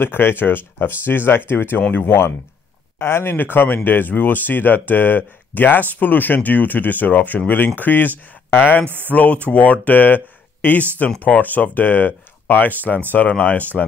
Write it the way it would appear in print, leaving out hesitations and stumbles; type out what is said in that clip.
The craters have ceased activity, only one. And in the coming days, we will see that the gas pollution due to this eruption will increase and flow toward the eastern parts of the Iceland, southern Iceland.